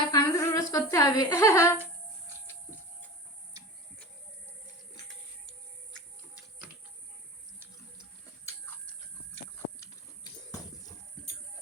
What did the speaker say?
কানে ধরে রোজ করতে হবে।